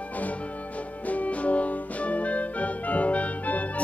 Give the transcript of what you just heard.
(no speech)